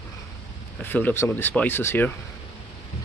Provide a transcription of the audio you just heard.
I filled up some of the spices here.